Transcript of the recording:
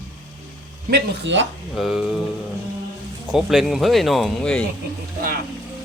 เม็ดมะเขือ เออ ครบเลนกันเฮ้ยน้องเว้ย